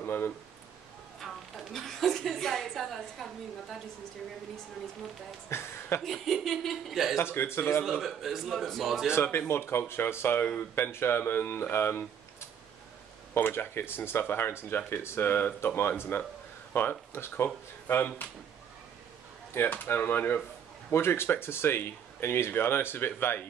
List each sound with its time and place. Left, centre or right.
0.0 s speech: left
1.2 s a woman's voice: centre
5.5 s speech: left
6.0 s a woman's voice: centre
7.2 s speech: left
7.8 s a woman's voice: centre
9.1 s speech: left
13.3 s speech: left
19.6 s speech: left
20.9 s speech: left